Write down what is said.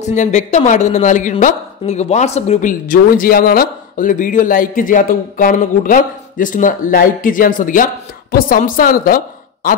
ഞാൻ വ്യക്തമായിട്ട് തന്നെ നൽകിയിട്ടുണ്ട്. നിങ്ങൾക്ക് വാട്സപ്പ് ഗ്രൂപ്പിൽ ജോയിൻ ചെയ്യാവുന്നതാണ്. അതുപോലെ വീഡിയോ ലൈക്ക് ചെയ്യാത്ത കാണുന്ന കൂട്ടുകാർ ജസ്റ്റ് ഒന്ന് ലൈക്ക് ചെയ്യാൻ ശ്രദ്ധിക്കുക. അപ്പോൾ സംസ്ഥാനത്ത്